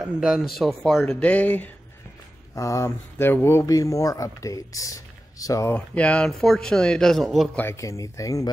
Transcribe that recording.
Done so far today. There will be more updates. So yeah, unfortunately it doesn't look like anything, but.